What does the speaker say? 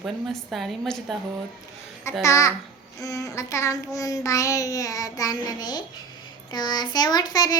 पण मस्त आणि मजेत आहोत. आता आपण बाहेर जाणार आहे, तर शेवटपर्यंत.